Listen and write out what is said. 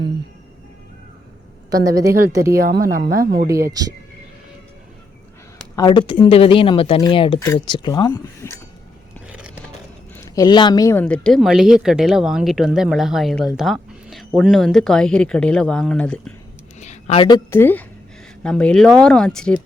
இப்போ அந்த விதைகள் தெரியாமல் நம்ம மூடியாச்சு. அடுத்து இந்த விதையை நம்ம தனியாக எடுத்து வச்சுக்கலாம். எல்லாமே வந்துட்டு மளிகை கடையில் வாங்கிட்டு வந்த மிளகாய்கள் தான். ஒன்று வந்து காய்கறி கடையில் வாங்கினது. அடுத்து நம்ம எல்லாரும்.